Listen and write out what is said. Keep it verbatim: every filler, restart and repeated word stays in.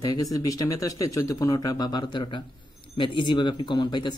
দেখা গেছে বিশটা ম্যাথ আসলে চোদ্দো পনেরোটা বা বারো তেরোটা ম্যাথ ইজিভাবে আপনি কমন পাইতেছেন।